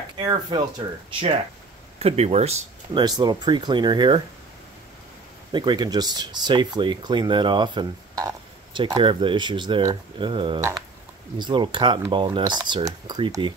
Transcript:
Air filter, check. Could be worse. Nice little precleaner here. I think we can just safely clean that off and take care of the issues there. Ugh. These little cotton ball nests are creepy.